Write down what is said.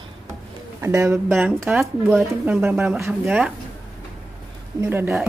Ada brankas buat nyimpan barang-barang berharga. Ini udah ada.